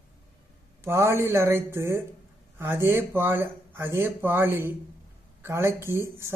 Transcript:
பாலில் அரைத்து அதே பாலில் கலக்கி.